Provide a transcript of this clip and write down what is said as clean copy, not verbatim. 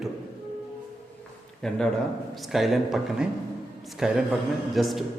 Endada Skyline పక్కనే just.